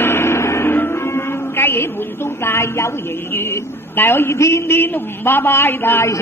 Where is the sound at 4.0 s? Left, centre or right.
Left.